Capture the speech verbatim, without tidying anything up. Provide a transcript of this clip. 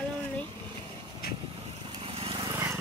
ఉన్నాయి.